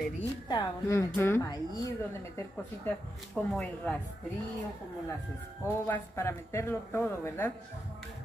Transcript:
Donde meter maíz, donde meter cositas como el rastrillo, como las escobas, para meterlo todo, ¿verdad?